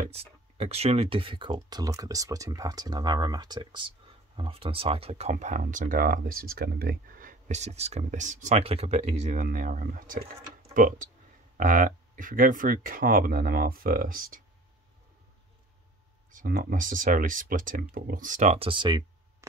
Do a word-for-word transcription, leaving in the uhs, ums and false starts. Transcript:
It's extremely difficult to look at the splitting pattern of aromatics and often cyclic compounds and go, ah, oh, this is going to be this, is going to be this. Cyclic a bit easier than the aromatic. But uh, if we go through carbon N M R first, so not necessarily splitting, but we'll start to see